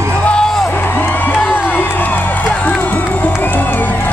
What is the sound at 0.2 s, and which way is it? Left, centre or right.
Music, left.